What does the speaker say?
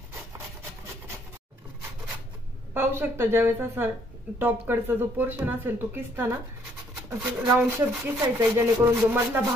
पाहू शकता ज्यावेळेस असा टॉपकडचा जो पोर्शन असेल तो किसताना असं राऊंड शेप किसायचा आहे, जेणेकरून जो मधला भाग.